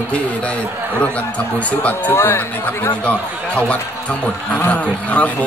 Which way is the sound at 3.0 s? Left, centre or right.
Left.